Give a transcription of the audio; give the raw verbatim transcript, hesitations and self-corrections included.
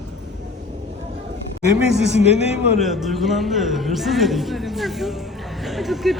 Ne Messi'si ne Neymar'ı, duygulandı. Hırsız dedik. Çok kötü.